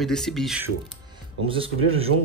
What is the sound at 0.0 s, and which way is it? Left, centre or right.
Speech, centre.